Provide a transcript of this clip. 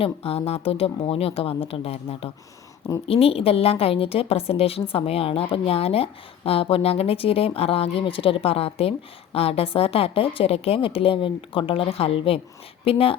നാത്തൂന്റെ മോനും ഒക്കെ വന്നിട്ടുണ്ടായിരുന്നു കേട്ടോ. ഇനി ഇതെല്ലാം കഴിഞ്ഞിട്ട് പ്രസൻറ്റേഷൻ സമയമാണ്. അപ്പം ഞാൻ പൊന്നാങ്കണ്ണി ചീരയും റാഗിയും വെച്ചിട്ടൊരു പറാത്തയും ഡെസേർട്ടായിട്ട് ചുരക്കയും വെറ്റിലയും കൊണ്ടുള്ളൊരു ഹൽവയും പിന്നെ.